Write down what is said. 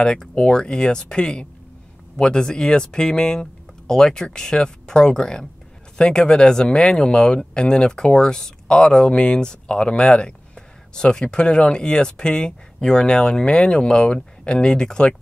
Or ESP. What does ESP mean? Electric Shift Program. Think of it as a manual mode, and then of course, auto means automatic. So if you put it on ESP, you are now in manual mode and need to click